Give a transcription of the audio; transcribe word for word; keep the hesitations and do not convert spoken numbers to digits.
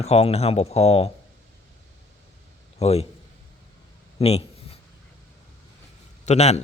ของนะเฮาบ่พอ เฮ้ย นี่ ตัวนั้น